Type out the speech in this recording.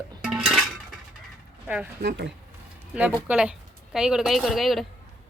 ആ. മക്കളെ. എന്നാ ബുക്കളെ കൈ കൊടു, കൈ കൊടു, കൈ കൊടു.